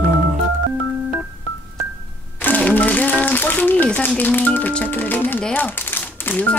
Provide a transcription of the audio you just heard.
네, 오늘은 뽀송이 유산균이 도착을 했는데요.